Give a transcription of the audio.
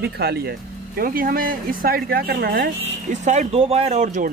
भी खाली है, क्योंकि हमें इस साइड क्या करना है, इस साइड दो वायर और जोड़ना।